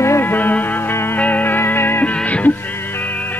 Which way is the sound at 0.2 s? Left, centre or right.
Left.